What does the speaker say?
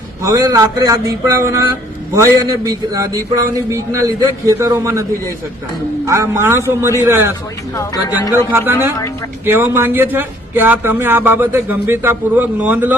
હવે રાત્રે આ દીપડાઓના ભય અને દીપડાઓની બીકના લીધે ખેતરોમાં નથી જઈ શકતા. આ માણસો મરી રહ્યા છે. તો જંગલ ખાતાને કહેવા માંગીએ છે કે આ તમે આ બાબતે ગંભીરતાપૂર્વક નોંધ લો.